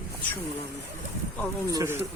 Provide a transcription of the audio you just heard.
Şunu da al onu da oraya.